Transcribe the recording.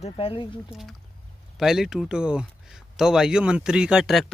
पहले ही टूटा। पहले टूटो। तो भाइयों मंत्री का ट्रैक्टर।